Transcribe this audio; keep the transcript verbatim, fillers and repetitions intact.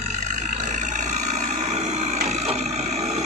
(no speech)